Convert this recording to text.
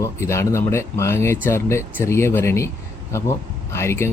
ഇതാണ് നമ്മുടെ മാങ്ങയച്ചാറിന്റെ ചെറിയ ഭരണി. അപ്പോൾ ആർക്കെങ്കിലും